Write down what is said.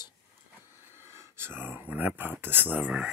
So when I pop this lever,